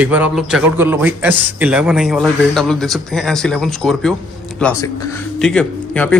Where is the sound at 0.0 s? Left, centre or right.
Centre.